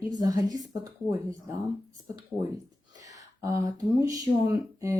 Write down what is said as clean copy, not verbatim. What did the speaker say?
І взагалі спадковість, да? Спадковість. Тому що